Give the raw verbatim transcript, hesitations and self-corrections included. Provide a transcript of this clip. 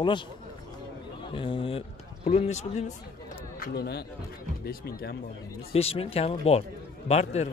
Ular pulini nechi pul deymiz? Pulini besh ming kam bor deymiz. besh ming kami bor. Barter.